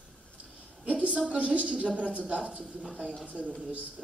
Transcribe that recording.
Jakie są korzyści dla pracodawców wynikające również z